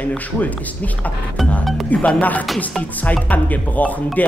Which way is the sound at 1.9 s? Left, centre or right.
Left.